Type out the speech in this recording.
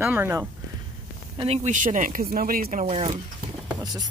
Or no? I think we shouldn't because nobody's gonna wear them. Let's just